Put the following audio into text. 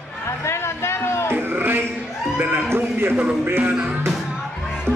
El rey de la cumbia colombiana.